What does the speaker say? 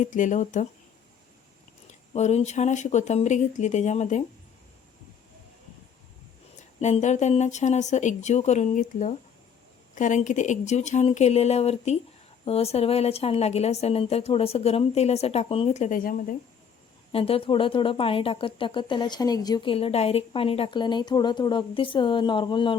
घेतलेलं होतं. वरून छान अशी कोथिंबीर घेतली त्याच्यामध्ये. नंतर त्यांना छान असं एकजीव करून घेतलं, कारण की ते एकजीव छान केलेल्यावरती सर्व याला छान लागेल असं. नंतर थोडंसं गरम तेल असं टाकून घेतलं त्याच्यामध्ये. नंतर थोडं थोडं पाणी टाकत टाकत त्याला छान एकजीव केलं. डायरेक्ट पाणी टाकलं नाही, थोडं थोडं अगदीच नॉर्मल नॉर्मल.